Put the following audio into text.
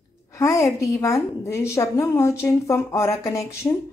Hi everyone, this is Shabnum Merchant from Aura Connection.